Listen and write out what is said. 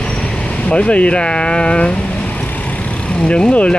Bởi vì là những người